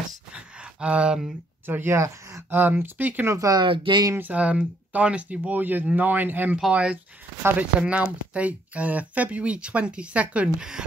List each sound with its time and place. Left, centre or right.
0.3 s a sound: centre
1.7 s speech: right
2.5 s speech: right
3.3 s speech: right
4.2 s speech: right
6.7 s speech: right